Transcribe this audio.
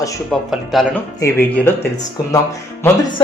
అశుభ ఫలితాలను ఈ వీడియోలో తెలుసుకుందాం. మొదటిసారి.